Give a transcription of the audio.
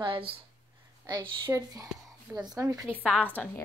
Because it's going to be pretty fast on here.